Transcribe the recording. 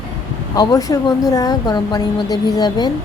অবশ্যই বন্ধুরা গরম পানির মধ্যে ভিজাবেন।